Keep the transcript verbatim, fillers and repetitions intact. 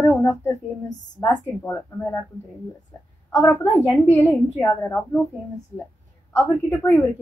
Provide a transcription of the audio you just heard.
One of the famous basketballer, நம்ம எல்லாருக்கும் தெரியும் யூஎஸ்ல. அவர் அப்போ தான் என்பிஏல என்ட்ரி ஆகுறாரு. அவ்வளோ ஃபேமஸ் இல்லை. அவர்கிட்ட போய் இவர்.